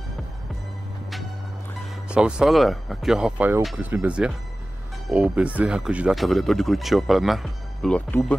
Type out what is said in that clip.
Salve, salve, galera! Aqui é o Rafael Crispim Bezerra, ou Bezerra, candidato a vereador de Curitiba, Paraná, pelo Atuba.